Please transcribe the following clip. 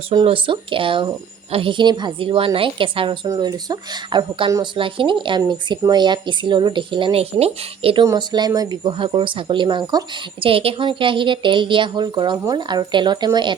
ৰচুন লৈছোঁ, সেইখিনি ভাজি লোৱা নাই, কেঁচা ৰচুন লৈ লৈছোঁ। আৰু শুকান মছলাখিনি ইয়াৰ মিক্সিত মই ইয়াত পিচি ল'লোঁ, দেখিলেনে এইখিনি? এইটো মছলাই মই ব্যৱহাৰ কৰোঁ ছাগলী মাংসত। এতিয়া একেখন কেৰাহীতে তেল দিয়া হ'ল, গৰম হ'ল আৰু তেলতে মই।